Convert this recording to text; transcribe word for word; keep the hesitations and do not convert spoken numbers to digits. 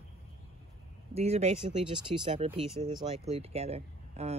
These are basically just two separate pieces, like glued together. Um,